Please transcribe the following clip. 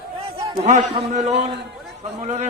মহাসম্মেলনের।